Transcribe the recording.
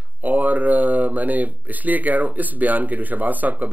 और मैंने इसलिए कह रहा हूँ इस बयान के जो शहबाज साहब का।